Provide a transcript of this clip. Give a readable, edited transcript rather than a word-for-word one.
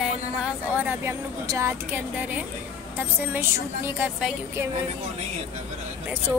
Landmark. और अभी हम लोग गुजरात के अंदर है। तब से मैं शूट नहीं कर पाई क्योंकि मैं सो।